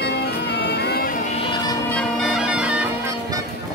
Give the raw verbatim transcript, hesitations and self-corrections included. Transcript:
(no speech)